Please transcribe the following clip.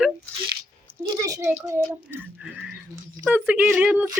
Bir de şuraya koyalım. Nasıl geliyor, nasıl?